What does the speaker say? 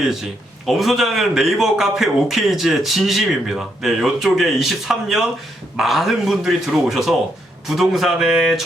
엄 소장은 네이버 카페 OK지의 진심입니다. 네, 이쪽에 23년 많은 분들이 들어오셔서 부동산의